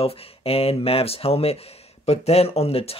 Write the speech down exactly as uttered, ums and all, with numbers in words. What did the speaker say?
And Mav's helmet. But then on the